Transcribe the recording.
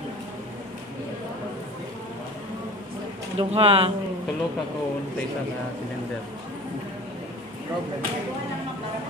Duha. Tulo ka cone sa isa ka cylinder.